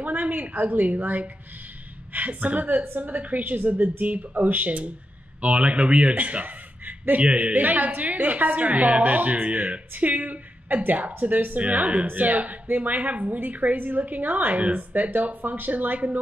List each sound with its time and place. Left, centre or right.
0.0 s a woman's voice: right